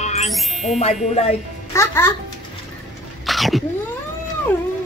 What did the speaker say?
Oh my gulay.